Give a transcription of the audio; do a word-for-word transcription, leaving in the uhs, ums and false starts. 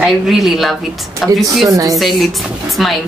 I really love it. I've refused It's so nice. to sell it. It's mine.